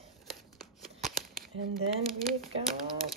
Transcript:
And then we've got